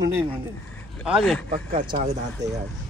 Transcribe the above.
आ जाए। पक्का चार दांत है यार।